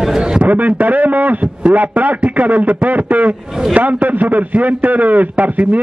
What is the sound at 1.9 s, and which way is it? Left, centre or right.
A man's voice, right.